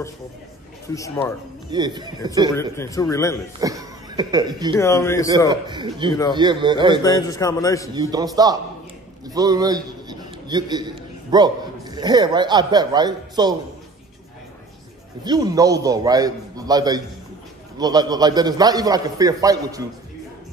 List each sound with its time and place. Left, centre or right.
0.8 s a man's voice: centre
1.7 s a man's voice: centre
2.7 s a man's voice: centre
3.6 s speech: centre
4.7 s a man's voice: centre
5.5 s a man's voice: centre
7.0 s a man's voice: centre
7.9 s a man's voice: centre
15.2 s a man's voice: centre